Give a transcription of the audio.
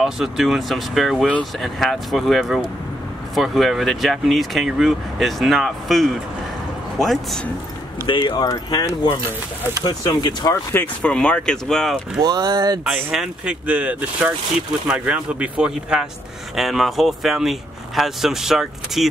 Also threw in some spare wheels and hats for whoever. The Japanese kangaroo is not food. What? They are hand warmers. I put some guitar picks for Mark as well. What? I handpicked the shark teeth with my grandpa before he passed, and my whole family has some shark teeth.